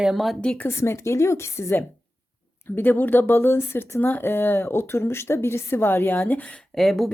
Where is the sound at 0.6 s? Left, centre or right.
Left.